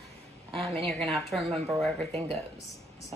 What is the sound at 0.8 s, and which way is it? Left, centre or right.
Speech, centre.